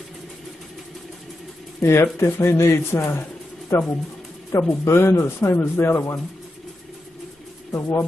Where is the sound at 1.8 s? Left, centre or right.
Left.